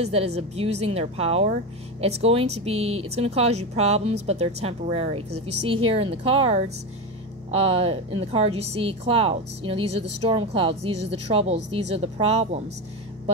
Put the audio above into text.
That is abusing their power, it's going to cause you problems, but they're temporary. Because if you see here in the cards, in the card you see clouds. You know, these are the storm clouds, these are the troubles, these are the problems.